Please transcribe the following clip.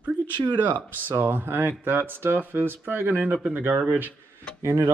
Pretty chewed up, so I think that stuff is probably going to end up in the garbage. And it